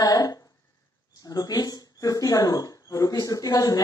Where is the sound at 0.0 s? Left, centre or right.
Left.